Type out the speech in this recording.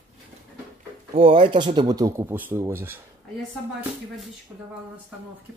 О, а это что ты бутылку пустую возишь? А я собачке водичку давала на остановке.